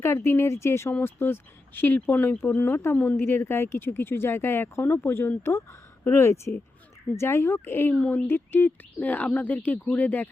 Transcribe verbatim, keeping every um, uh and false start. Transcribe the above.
দিনের যে সমস্ত শিল্প নৈপুণ্য তা মন্দিরের গায়ে কিছু কিছু জায়গায় এখনও পর্যন্ত রয়েছে। যাই হোক, এই মন্দিরটি আপনাদেরকে ঘুরে দেখা।